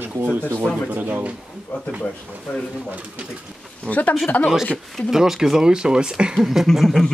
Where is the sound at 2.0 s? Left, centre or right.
Left.